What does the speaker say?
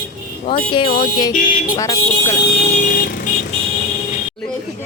Okay okay, வர கொடுக்கல.